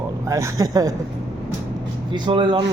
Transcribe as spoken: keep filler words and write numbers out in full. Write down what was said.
Peaceful in London.